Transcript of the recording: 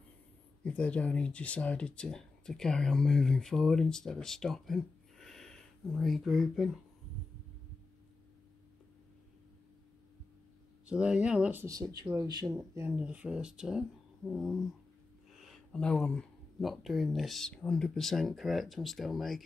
If they'd only decided to carry on moving forward instead of stopping and regrouping. So there you go, that's the situation at the end of the first turn. I know I'm not doing this 100% correct, I'm still making